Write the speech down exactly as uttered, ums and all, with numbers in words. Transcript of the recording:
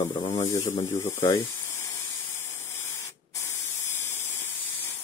Dobra, mam nadzieję, że będzie już ok.